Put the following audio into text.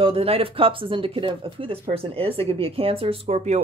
So the Knight of Cups is indicative of who this person is. They could be a Cancer, Scorpio,